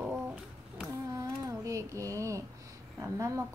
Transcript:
우리 애기 맘만 먹고.